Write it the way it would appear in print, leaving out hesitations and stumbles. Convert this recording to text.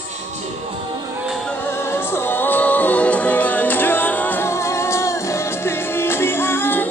Rivers all run dry, baby.